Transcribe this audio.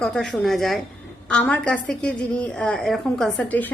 কথা শোনা যায়। আমার কাছ থেকে যিনি এরকম কনসালটেশন।